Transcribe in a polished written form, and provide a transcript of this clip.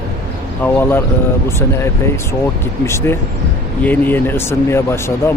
Havalar bu sene epey soğuk gitmişti. Yeni yeni ısınmaya başladı.